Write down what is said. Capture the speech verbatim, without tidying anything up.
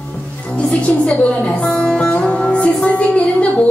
Bizi kimse bölemez. Sessizliklerinde.